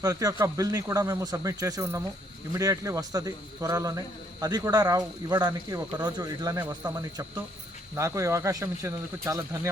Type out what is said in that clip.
ప్రతి ఒక్క బిల్ని కూడా మేము సబ్మిట్ చేసి ఉన్నాము. ఇమీడియట్లీ వస్తుంది త్వరలోనే. అది కూడా ఇవ్వడానికి ఒకరోజు ఇట్లానే వస్తామని చెప్తూ నాకు ఈ అవకాశం ఇచ్చినందుకు చాలా ధన్యవాదాలు.